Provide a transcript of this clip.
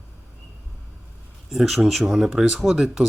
Якщо нічого не відбувається, то